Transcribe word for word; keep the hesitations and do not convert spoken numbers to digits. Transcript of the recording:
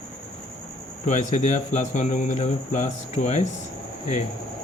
Twice এ দেওয়া plus ওয়ানের গুণ দিলে হবে প্লাস টোয়াইস এ।